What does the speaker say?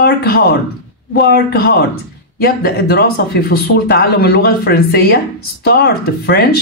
Work hard, work hard. يبدأ الدراسة في فصول تعلم اللغة الفرنسية. Start French.